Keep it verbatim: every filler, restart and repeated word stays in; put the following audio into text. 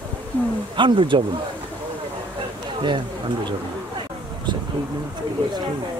Mm. Hundreds of them. Yeah, hundreds of them. What's that called now? I forget what it's called.